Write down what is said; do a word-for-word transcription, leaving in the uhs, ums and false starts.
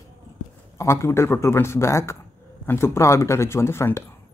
Occipital protuberance back and supra orbital ridge வந்து front.